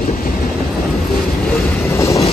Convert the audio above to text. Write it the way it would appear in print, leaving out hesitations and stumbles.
(no speech)